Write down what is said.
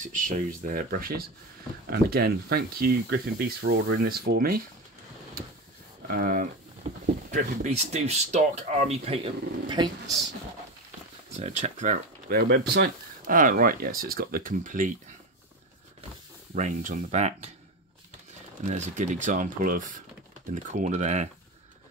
It shows their brushes. And again, thank you Griffing Beast for ordering this for me. Griffing Beast do stock Army Painter paints. So check out their website. Ah, right, yes, it's got the complete range on the back. And there's a good example of, in the corner there,